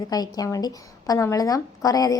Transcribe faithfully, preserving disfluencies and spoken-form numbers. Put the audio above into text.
കഴിക്കാൻ വേണ്ടി. അപ്പോൾ നമ്മളിതാ കുറേ അധികം.